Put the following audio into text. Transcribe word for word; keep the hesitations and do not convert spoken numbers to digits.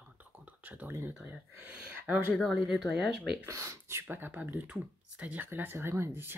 Trop contente, j'adore les nettoyages. Alors j'adore les nettoyages, mais je suis pas capable de tout. C'est-à-dire que là, c'est vraiment des.